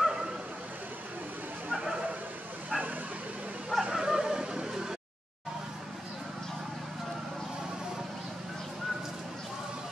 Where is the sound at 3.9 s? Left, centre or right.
Centre.